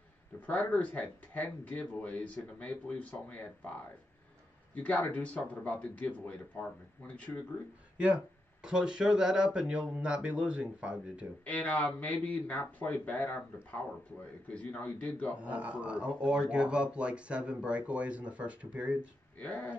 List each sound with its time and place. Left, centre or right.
0.5 s speech: centre
4.7 s speech: centre
8.6 s speech: centre
11.4 s speech: centre
14.5 s a man's voice: centre
15.3 s speech: centre
19.4 s speech: left